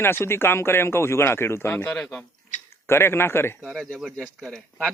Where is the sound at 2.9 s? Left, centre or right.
Left.